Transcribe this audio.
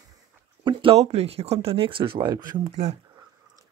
Unglaublich, hier kommt der nächste Schwalb, bestimmt gleich.